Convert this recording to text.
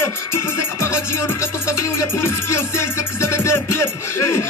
Tipo Zeca Pagodinho, eu nunca tô sozinho. E é por isso que eu sei, se eu quiser beber eu bebo.